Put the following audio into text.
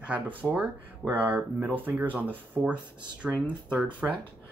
had before, where our middle finger is on the fourth string, third fret.